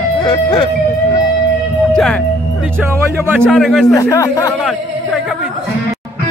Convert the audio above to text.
Cioè, dice: la voglio baciare questa scena, cioè, capito?